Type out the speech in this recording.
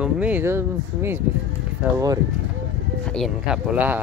Νομίζω μου θυμίζει Πυθαγόρη. Γενικά πολλά.